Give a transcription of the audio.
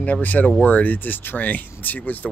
Never said a word. He just trained. He was the